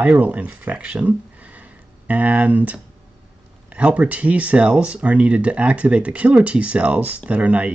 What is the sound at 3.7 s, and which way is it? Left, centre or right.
Speech, right.